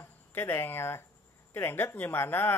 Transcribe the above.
Cái đèn đít nhưng mà nó.